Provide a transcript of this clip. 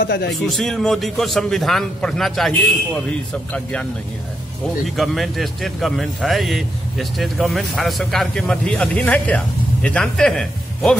सुशील मोदी को संविधान पढ़ना चाहिए, इनको अभी सबका ज्ञान नहीं है। वो भी government, state government है, ये स्टेट गवर्नमेंट भारत सरकार के मध्य अधीन है क्या, ये जानते हैं? वो।